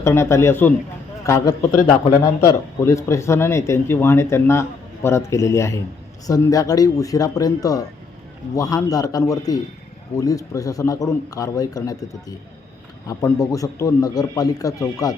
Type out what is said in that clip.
करण्यात आली असून कागदपत्रे दाखवल्यानंतर पोलीस प्रशासनाने त्यांची वाहने त्यांना परत केलेली आहे. संध्याकाळी उशिरापर्यंत वाहनधारकांवरती पोलीस प्रशासनाकडून कारवाई करण्यात येत होती. आपण बघू शकतो, नगरपालिका चौकात.